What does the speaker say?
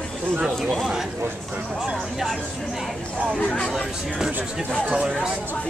If you want, put your initials, your name, your letters here. There's different colors.